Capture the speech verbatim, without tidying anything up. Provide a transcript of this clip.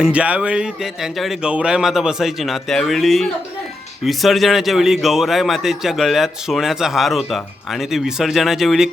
पण ज्यावेळी ते त्यांच्याकडे गौराई माता बसायची ना, त्यावेळी विसर्जनाच्या वेळी गौराई मातेच्या गळ्यात सोन्याचा हार होता आणि ते विसर्जनाच्या वेळी.